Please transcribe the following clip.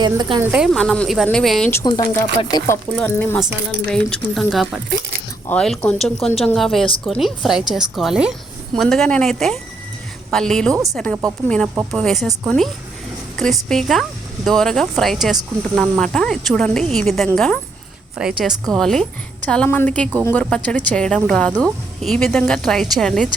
ఎందుకంటే మనం ఇవన్నీ వేయించుకుంటాం కాబట్టి, పప్పులు అన్ని మసాలాలు వేయించుకుంటాం కాబట్టి ఆయిల్ కొంచెం కొంచెంగా వేసుకొని ఫ్రై చేసుకోవాలి. ముందుగా నేనైతే పల్లీలు, శనగపప్పు, మినపప్పు వేసేసుకొని క్రిస్పీగా దోరగా ఫ్రై చేసుకుంటున్నాను అనమాట. చూడండి, ఈ విధంగా ఫ్రై చేసుకోవాలి. చాలామందికి గోంగూర పచ్చడి చేయడం రాదు. ఈ విధంగా ట్రై చేయండి.